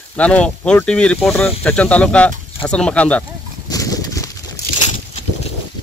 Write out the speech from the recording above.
ನಾನು 4 TV reporter, Chadchan taluka, Hasan Makandar.